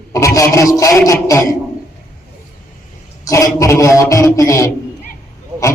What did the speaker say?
ಒಬ್ಬ ಕಾಂಗ್ರೆಸ್ ಕಾರ್ಯಕರ್ತನಾಗಿ ಖರಗ್ಪುರದ ಅಭಿವೃದ್ಧಿಗೆ.